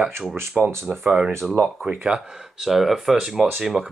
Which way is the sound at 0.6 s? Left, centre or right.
Centre.